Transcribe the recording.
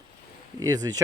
І, звичайно,